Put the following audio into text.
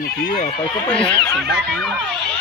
Aqui, ó, pode acompanhar, sem bate.